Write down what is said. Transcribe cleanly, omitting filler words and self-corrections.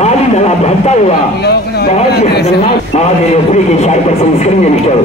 खाली नाला बहता हुआ बहुत ही खतरनाक। महादेव रेफरी के इशारे पर सर्विस करेंगे मिस्टर।